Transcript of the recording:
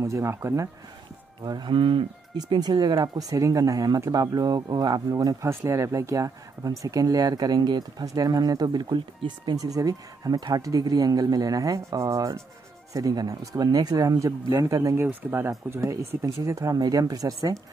मुझे माफ़ करना। और हम इस पेंसिल से अगर आपको शेडिंग करना है, मतलब आप लोगों ने first layer apply किया, अब हम सेकेंड लेयर करेंगे। तो फर्स्ट लेयर में हमने तो बिल्कुल इस पेंसिल से भी हमें 30 डिग्री एंगल में लेना है और शेडिंग करना है। उसके बाद नेक्स्ट लेयर हम जब ब्लेंड कर देंगे उसके बाद आपको जो है इसी पेंसिल से थोड़ा मीडियम प्रेशर से।